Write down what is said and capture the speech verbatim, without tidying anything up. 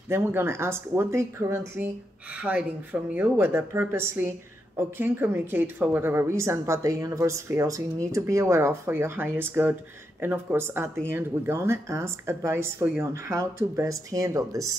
Then we're gonna ask what they currently hiding from you, whether purposely or can communicate for whatever reason, but the universe feels you need to be aware of for your highest good. And of course, at the end, we're gonna ask advice for you on how to best handle this.